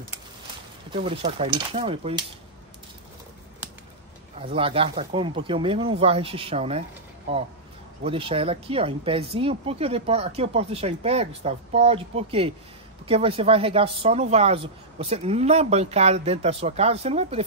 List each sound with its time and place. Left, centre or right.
0.9 s speech: centre
4.4 s speech: centre